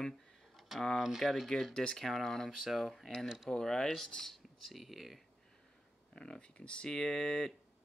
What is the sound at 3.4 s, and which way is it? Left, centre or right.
Speech, centre.